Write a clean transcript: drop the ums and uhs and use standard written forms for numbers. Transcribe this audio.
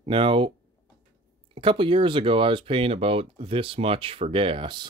Now, a couple years ago, I was paying about this much for gas.